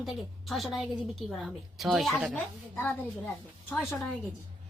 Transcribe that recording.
থেকে 600 টাকা কেজি বিক্রি করা হবে। যে 600 টাকা। আসবে তাড়াতাড়ি করে আসবে, 600 টাকা কেজি।